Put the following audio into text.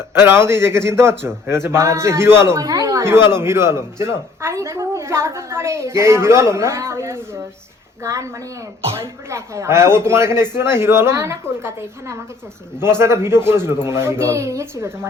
রানদি, যেকে চিনতে পারছো? এটা হচ্ছে বাংলাদেশের hero Alam, hero Alam, hero Alam চেনো? আমি খুব জ্বালাতন করে। কে এই হিরো আলম না? হ্যাঁ, ওই গান মানে গল্প লেখায়। হ্যাঁ, ও তোমার এখানে এসেছিল না হিরো আলম? না না, কলকাতা, এখানে আমার কাছে আসেনি। তোমার সাথে একটা ভিডিও করেছিল তোমার হিরো আলম। ইয়ে ছিল তোমার।